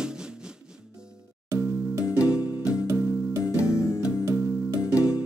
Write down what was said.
(no speech)